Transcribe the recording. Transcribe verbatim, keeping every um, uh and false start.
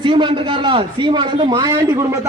சீமான் இருக்கார்ல, சீமான் வந்து மாயாண்டி குடும்பத்தை.